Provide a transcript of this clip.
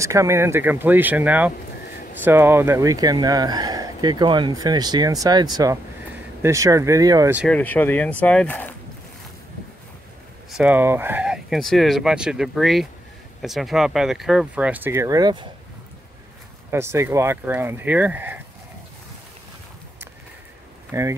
It's coming into completion now so that we can get going and finish the inside. So this short video is here to show the inside. So you can see there's a bunch of debris that's been put up by the curb for us to get rid of. Let's take a walk around here. And